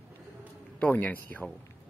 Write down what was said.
多年時候。